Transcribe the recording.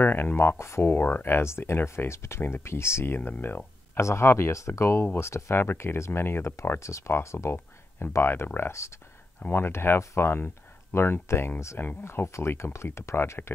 And Mach4 as the interface between the PC and the mill. As a hobbyist, the goal was to fabricate as many of the parts as possible and buy the rest. I wanted to have fun, learn things, and hopefully complete the project.